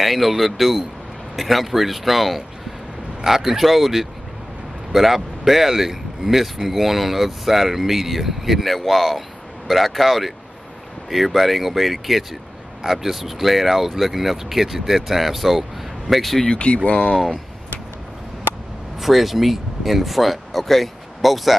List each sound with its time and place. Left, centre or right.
0.0 s speech: centre
16.5 s speech: left
18.9 s speech: centre